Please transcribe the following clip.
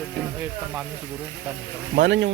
Ay, tamanin siguro yun. Tama. Manon yung.